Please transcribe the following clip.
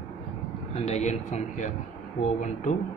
And again from here O1 to